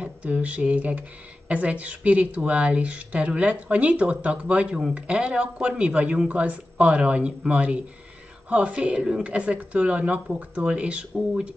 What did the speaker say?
Lehetőségek. Ez egy spirituális terület. Ha nyitottak vagyunk erre, akkor mi vagyunk az Arany Mari. Ha félünk ezektől a napoktól, és úgy